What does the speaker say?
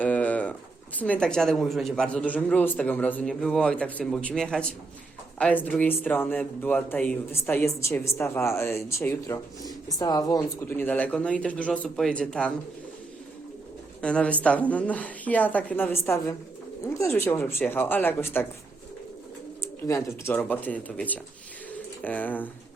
W sumie tak dziadek mówił, że będzie bardzo duży mróz, tego mrozu nie było i tak w sumie mogliśmy jechać. Ale z drugiej strony była tutaj wystawa, jest dzisiaj wystawa, dzisiaj, jutro, wystawa w Łącku tu niedaleko, no i też dużo osób pojedzie tam na wystawę. No ja tak na wystawy, no też by się może przyjechał, ale jakoś tak, tu miałem też dużo roboty, to wiecie.